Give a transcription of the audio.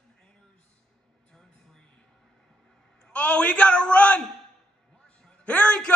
Oh, he got a run. Here he comes.